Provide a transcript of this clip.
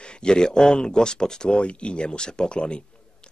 Jer je on Gospod tvoj i njemu se pokloni.